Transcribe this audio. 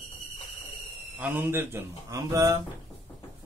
আনন্দের জন্য। আমরা।